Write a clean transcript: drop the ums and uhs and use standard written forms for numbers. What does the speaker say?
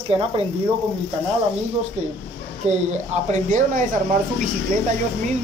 Que han aprendido con mi canal, amigos que aprendieron a desarmar su bicicleta ellos mismos.